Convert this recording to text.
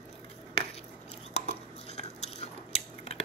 (no speech)